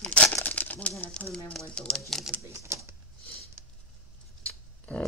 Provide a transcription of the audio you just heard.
We're going to put them in with the Legends of Baseball. All